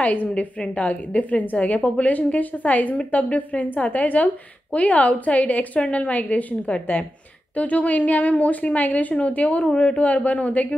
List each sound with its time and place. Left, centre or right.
0.0 s a woman's voice: left